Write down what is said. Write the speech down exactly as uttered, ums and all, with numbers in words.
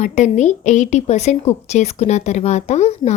మటన్ని eighty percent cook చేసుకున్న తర్వాత.